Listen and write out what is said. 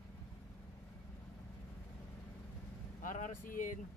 RRCN.